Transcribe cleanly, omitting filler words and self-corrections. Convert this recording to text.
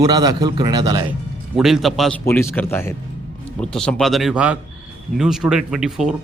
गुन्हा दाखल करण्यात आला आहे. पुढील तपास पोलीस करत आहेत. वृत्तसंपादन विभाग, न्यूज टुडे 24.